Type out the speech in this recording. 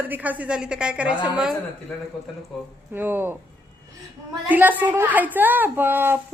सर्दी खासी झाली तर काय करायचं मग? मला आणायचं ना, तिला नको तर नको. हो, तिला सोडून खायचं बाप.